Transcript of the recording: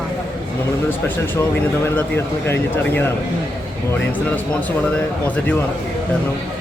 നമ്മളിന്നൊരു special show വിനീത വനിത തിയേറ്ററിൽ കഴിഞ്ഞിട്ട് ഇറങ്ങിയതാണ്. അപ്പോൾ ഓഡിയൻസിന്റെ റെസ്പോൺസ് വളരെ പോസിറ്റീവാണ്. കാരണം